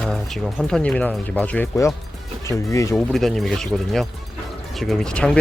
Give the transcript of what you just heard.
지금 헌터님이랑 이제 마주했고요. 저 위에 이제 오브리더님이 계시거든요. 지금 이제 장비.